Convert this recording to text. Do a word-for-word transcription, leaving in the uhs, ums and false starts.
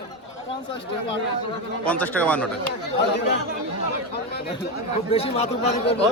পঞ্চাশ টাকা বান্ন টাকা। খুব বেশি মাতুবাড়ি।